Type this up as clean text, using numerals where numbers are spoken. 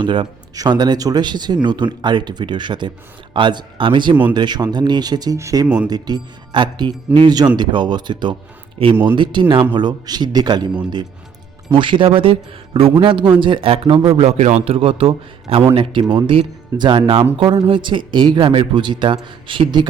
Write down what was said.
বন্ধুরা, সন্ধানে চলে এসেছে নতুন আরেকটি ভিডিওর সাথে। আজ আমি যে মন্দিরের সন্ধান নিয়ে এসেছি সেই মন্দিরটি একটি নির্জন দ্বীপে অবস্থিত। এই মন্দিরটির নাম হলো সিদ্ধিকালী মন্দির। মুর্শিদাবাদের রঘুনাথগঞ্জের ১ নম্বর ব্লকের অন্তর্গত এমন একটি মন্দির যার নামকরণ হয়েছে এই গ্রামের পূজিতা সিদ্ধিকালী।